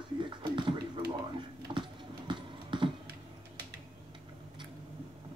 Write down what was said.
CXD ready for launch.